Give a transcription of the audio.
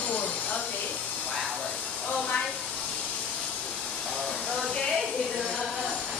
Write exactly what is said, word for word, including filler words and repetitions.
Okay. Wow. Oh, my. Okay.